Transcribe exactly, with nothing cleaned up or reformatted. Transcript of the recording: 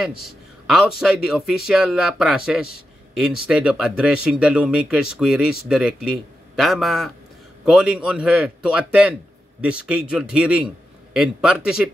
Outside the official uh, process instead of addressing the lawmakers' queries directly. Tama. Calling on her to attend the scheduled hearing and participate.